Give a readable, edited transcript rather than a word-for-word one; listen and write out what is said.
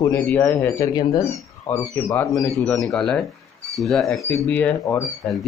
होने दिया है हैचर के अंदर और उसके बाद मैंने चूज़ा निकाला है। चूज़ा एक्टिव भी है और हेल्दी।